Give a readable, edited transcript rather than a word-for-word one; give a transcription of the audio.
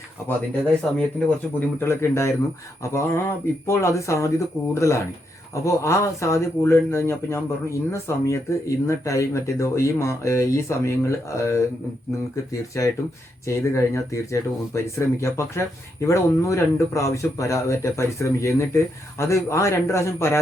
അപ്പോൾ അതിന്റെതായ സമയത്തിന്റെ കുറച്ച് ബുദ്ധിമുട്ടുകളൊക്കെ ഉണ്ടായിരുന്നു. അപ്പോൾ ഇപ്പോൾ അത് സാധ്യത കൂടുതലാണ്. അപ്പോൾ ആ സാധ്യത കൂടുതലെന്ന് കഴിഞ്ഞപ്പോൾ ഞാൻ പറഞ്ഞു, ഇന്ന സമയത്ത് ഇന്ന ടൈം മറ്റേ ഈ സമയങ്ങൾ നിങ്ങൾക്ക് തീർച്ചയായിട്ടും ചെയ്ത് കഴിഞ്ഞാൽ തീർച്ചയായിട്ടും പരിശ്രമിക്കുക. പക്ഷെ ഇവിടെ ഒന്നോ രണ്ടോ പ്രാവശ്യം മറ്റേ പരിശ്രമിക്കുക, എന്നിട്ട് അത് ആ രണ്ട് പ്രാവശ്യം.